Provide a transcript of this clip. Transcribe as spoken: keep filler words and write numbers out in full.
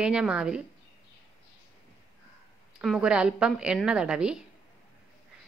മാവിൽ നമുക്കൊരല്പം എണ്ണ തടവി.